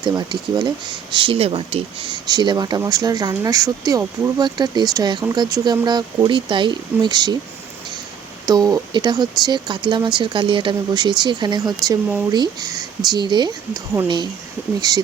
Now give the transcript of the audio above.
বাটি, কী বলে, শিলে বাটি। শিলে বাটা মশলার রান্নার সত্যি অপূর্ব একটা টেস্ট হয়। এখনকার যুগে আমরা করি তাই মিক্সি। তো এটা হচ্ছে কাতলা মাছের কালিয়াটা আমি বসিয়েছি। এখানে হচ্ছে মৌরি, জিরে, ধনে মিক্সি।